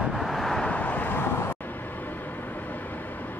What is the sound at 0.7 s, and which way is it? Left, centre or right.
Vehicle, left.